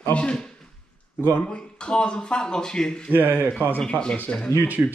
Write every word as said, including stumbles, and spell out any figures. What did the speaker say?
Oh, go on. Wait, cars and fat loss, yeah. Yeah, yeah, cars and fat loss, yeah. YouTube.